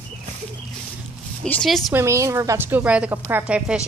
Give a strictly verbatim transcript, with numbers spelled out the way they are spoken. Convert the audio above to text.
We just finished swimming and we're about to go ride the Crab Fish.